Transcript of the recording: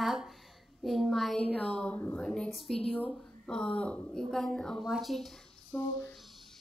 Have in my next video. You can watch it. So.